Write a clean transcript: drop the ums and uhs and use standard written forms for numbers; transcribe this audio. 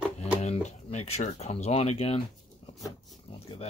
And make sure it comes on again. Don't get that.